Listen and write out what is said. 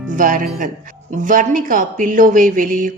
வாருங்கள். வர்ணிகா பில்லோவை வெளியே